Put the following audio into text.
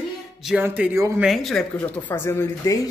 De anteriormente, né? Porque eu já tô fazendo ele desde